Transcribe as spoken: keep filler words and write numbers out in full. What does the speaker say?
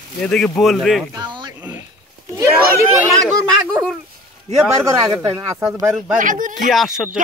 এদিকে বল রে। মাগুর মাগুর। ইয়ে বাইর কর আগে টাইম আস্তে আস্তে বাইর বাইর। কি আশ্চর্য।